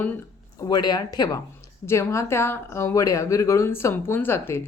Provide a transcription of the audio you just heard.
वड्या ठेवा. जेव्हा त्या वड्या विरघळून संपून जातील.